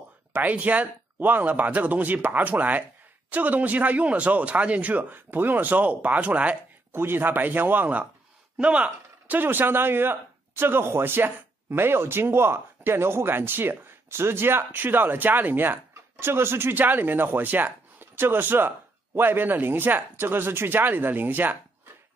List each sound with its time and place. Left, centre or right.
0.3 s a man's voice: right
6.9 s a man's voice: right
9.4 s a man's voice: right